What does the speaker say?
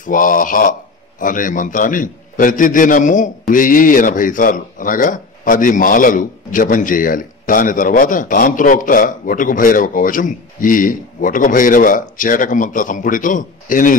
స్వాహ అనే మంత్రాన్ని ప్రతిదినము 1080 సార్లు అనగా 10 మాలలు జపం చేయాలి. దాని తర్వాత తాంత్రోక్త వటుక భైరవ కవచం ఈ వటుక భైరవ చేటకమంత సంపుటితో 8.